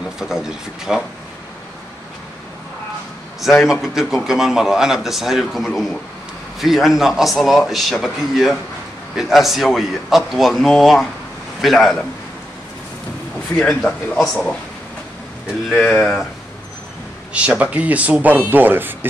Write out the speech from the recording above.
لفت على فكها. زي ما قلت لكم كمان مرة، أنا بدي أسهل لكم الأمور. في عندنا أصلة الشبكية الآسيوية، أطول نوع بالعالم، وفي عندك الأصلة الشبكية super dwarf.